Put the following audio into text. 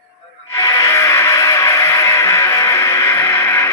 (no speech)